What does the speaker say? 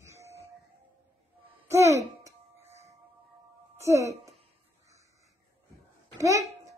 Ted. Ted. Pet.